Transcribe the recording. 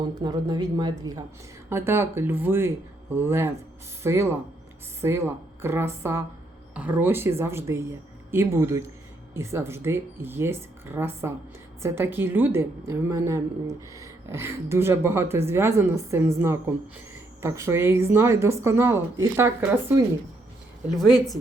Народна відьма Ядвіга. А так, льви, лев, сила, сила, краса, гроші завжди є. І будуть. І завжди є краса. Це такі люди, в мене дуже багато зв'язано з цим знаком. Так що я їх знаю досконало. І так, красуні, львиці.